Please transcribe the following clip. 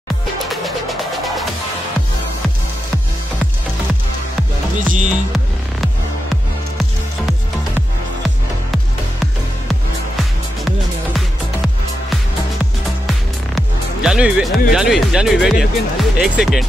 Janhvi ji. Janhvi, Janhvi, Janhvi, wait, एक second.